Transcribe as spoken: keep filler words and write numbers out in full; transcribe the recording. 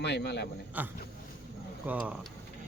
ไม่มาแล้วมันนี้ อ่ะ ก็